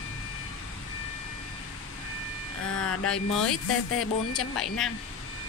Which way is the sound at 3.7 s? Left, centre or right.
Left.